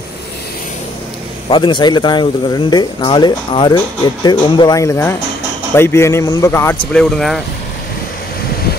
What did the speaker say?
பார்த்துங்க, சைடில் எத்தனை ஆங்கிள் கொடுத்துருக்கோம்? 2 4 6 8 9 ஆங்கிலுங்க. பைப் ஏணி முன்பக்கம் ஆர்ச் பிளே விடுங்க.